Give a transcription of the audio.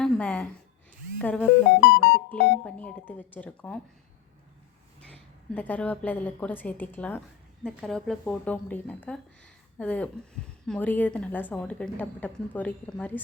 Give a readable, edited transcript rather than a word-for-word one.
நம்ம கருவேப்பிலை வந்து இந்த மாதிரி க்ளீன் பண்ணி எடுத்து வச்சுருக்கோம். இந்த கருவேப்பிலை இதில் கூட சேர்த்திக்கலாம். இந்த கருவேப்பிலை போட்டோம் அப்படின்னாக்கா அது முறிகிறது நல்லா சவுண்டு கேட்டு டப்பு டப்புன்னு பொரிக்கிற மாதிரி.